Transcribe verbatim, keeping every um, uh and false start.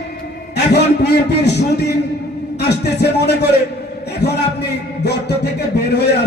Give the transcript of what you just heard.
এখন বিএনপির সুদিন আসতেছে মনে করে এখন আপনি গর্ত থেকে বের হয়ে।